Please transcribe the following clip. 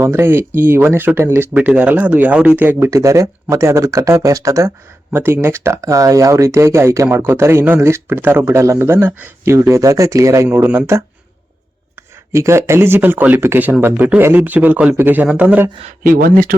ಅಂದರೆ ಈ 1:10 ಲಿಸ್ಟ್ ಬಿಟ್ಟಿದಾರಲ್ಲ, ಅದು ಯಾವ ರೀತಿಯಾಗಿ ಬಿಟ್ಟಿದ್ದಾರೆ ಮತ್ತು ಅದ್ರ ಕಟ್ ಆಫ್ ಎಷ್ಟದ ಮತ್ತು ಈಗ ನೆಕ್ಸ್ಟ್ ಯಾವ ರೀತಿಯಾಗಿ ಆಯ್ಕೆ ಮಾಡ್ಕೋತಾರೆ, ಇನ್ನೊಂದು ಲಿಸ್ಟ್ ಬಿಡ್ತಾರೋ ಬಿಡಲ್ಲ ಅನ್ನೋದನ್ನು ಈ ವಿಡಿಯೋದಾಗ ಕ್ಲಿಯರ್ ಆಗಿ ನೋಡೋಣಂತ. ಈಗ ಎಲಿಜಿಬಲ್ ಕ್ವಾಲಿಫಿಕೇಶನ್ ಬಂದ್ಬಿಟ್ಟು, ಎಲಿಜಿಬಲ್ ಕ್ವಾಲಿಫಿಕೇಶನ್ ಅಂತಂದ್ರೆ ಈಗ 1 is to